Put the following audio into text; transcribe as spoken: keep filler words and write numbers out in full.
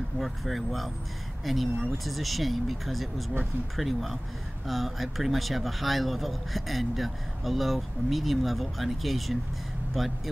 Work very well anymore, which is a shame because it was working pretty well. Uh, I pretty much have a high level and uh, a low or medium level on occasion, but it